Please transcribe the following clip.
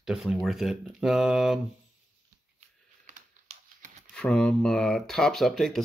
Definitely worth it. From Topps Update,